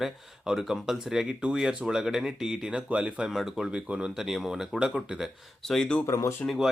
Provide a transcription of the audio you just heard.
ಅವರು ಕಂಪಲ್ಸರಿಯಾಗಿ 2 ಇಯರ್ಸ್ ಒಳಗಡೆನೆ ಟಿಇಟಿನ ಕ್ವಾಲಿಫೈ ಮಾಡ್ಕೊಳ್ಬೇಕು ಅನ್ನುವಂಥ ನಿಯಮವನ್ನು ಕೂಡ ಕೊಟ್ಟಿದೆ. ಸೊ ಇದು ಪ್ರಮೋಷನಿಗೂ.